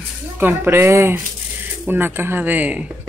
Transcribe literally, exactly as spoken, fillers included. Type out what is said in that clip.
Compré una caja de